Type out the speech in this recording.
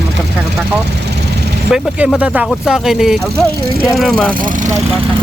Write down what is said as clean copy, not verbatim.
Matatakot ako. Ba't kayo matatakot sa akin eh? Okay, Yan naman.